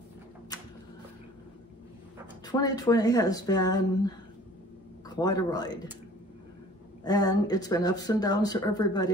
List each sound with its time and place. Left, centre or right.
2.4 s a man's voice: centre
7.1 s speech: centre